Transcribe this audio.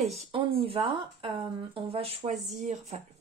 Allez, on y va. On va choisir, enfin,